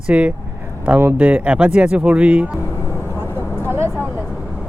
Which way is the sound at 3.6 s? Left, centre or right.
Right.